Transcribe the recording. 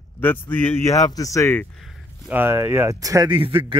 That's the, you have to say, yeah, Teddy the